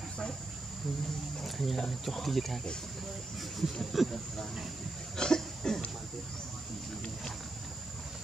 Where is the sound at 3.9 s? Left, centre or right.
Centre.